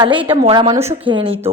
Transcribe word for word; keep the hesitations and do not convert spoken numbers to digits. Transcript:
তাহলে এটা মরা মানুষও খেয়ে নিত।